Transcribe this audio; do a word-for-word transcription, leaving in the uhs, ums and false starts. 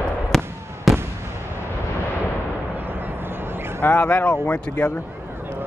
Ah, that all went together.